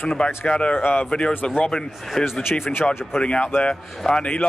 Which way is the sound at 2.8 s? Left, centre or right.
Left.